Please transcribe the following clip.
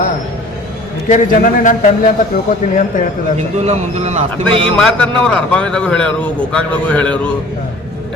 ಹುಕ್ಕೇರಿ ಜನನೇ ನನ್ನ ಫ್ಯಾಮಿಲಿ ಅಂತ ತಿಳ್ಕೊತೀನಿ ಅಂತ ಹೇಳ್ತಿದ್ದಾರೆ. ಹಿಂದೂಲ ಮುಂದುಲ. ಅಂದ್ರೆ ಈ ಮಾತನ್ನ ಅವ್ರು ಅರ್ಬಾವಿದಾಗೂ ಹೇಳ್ಯಾರು, ಗೋಕಾಕ್ದಾಗೂ ಹೇಳ್ಯಾರು.